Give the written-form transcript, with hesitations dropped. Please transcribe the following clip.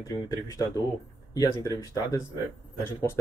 Entre o entrevistador e as entrevistadas, né, a gente considera.